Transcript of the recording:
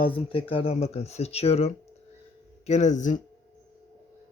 Lazım. Tekrardan bakın seçiyorum. Gene.